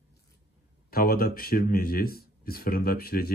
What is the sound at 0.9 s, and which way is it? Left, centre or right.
Speech, left.